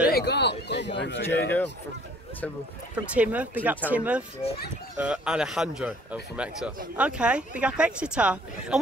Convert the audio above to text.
My name's Jago, I'm from Teignmouth. From Teignmouth, big up Teignmouth. Yeah. Alejandro, I'm from Exeter. Okay, big up Exeter. And